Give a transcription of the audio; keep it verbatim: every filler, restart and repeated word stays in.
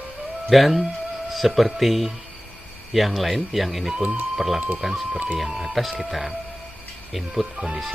Dan seperti yang lain, yang ini pun perlakukan seperti yang atas, kita input kondisi.